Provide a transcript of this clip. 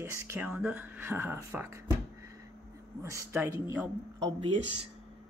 Calendar. Haha, fuck. Was stating the obvious.